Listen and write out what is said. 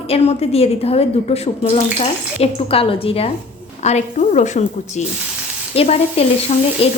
এর মধ্যে দিয়ে দিতে হবে দুটো শুকনো লঙ্কা, একটু কালো জিরা আর একটু রসুন কুচি। এবারে তেলের সঙ্গে এই